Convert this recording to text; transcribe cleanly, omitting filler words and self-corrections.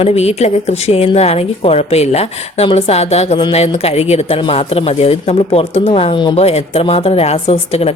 നമ്മുടെ വീട്ടിലൊക്കെ കൃഷി ചെയ്യുന്നതാണെങ്കിൽ കുഴപ്പമില്ല, നമ്മൾ സാധാ നന്നായി ഒന്ന് കഴുകിയെടുത്താൽ മാത്രം മതിയാവും. ഇത് നമ്മൾ പുറത്തുനിന്ന് വാങ്ങുമ്പോൾ എത്രമാത്രം രാസവസ്തുക്കളൊക്കെ.